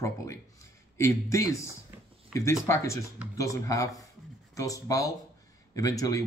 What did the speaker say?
properly. If this package doesn't have those valve, eventually